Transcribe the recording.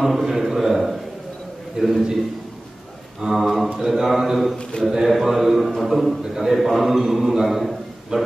மட்டும் எனக்குள்ள இருந்துச்சு. சில காரணங்கள், சில தயாரிப்பாளர்கள் மட்டும் இந்த கதையை பண்ணணும்னு முன் வந்தாங்க. பட்.